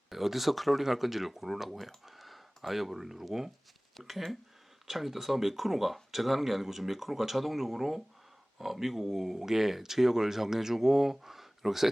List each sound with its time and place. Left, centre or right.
0.1 s speech: centre
3.9 s speech: centre